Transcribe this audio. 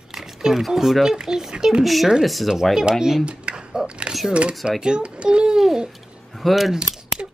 Cuda. Pretty sure this is a White Lightning. Sure looks like it. Hood.